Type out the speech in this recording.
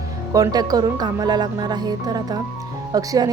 Contact करून कामाला लागणार आहे. तर आता अक्षय आणि